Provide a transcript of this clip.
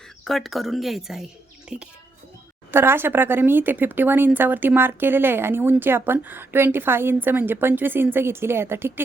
Cut करून घ्यायचा आहे. ठीक आहे. तर अशा प्रकारे मी इथे 51 इंचावरती मार्क केलेले आहे आणि उंची आपण 25 इंच म्हणजे 25 इंच घेतलेली आहे. आता ठीक.